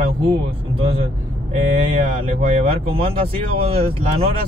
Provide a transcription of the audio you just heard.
Jugos. Entonces ella le fue a llevar, como anda así, la Nora.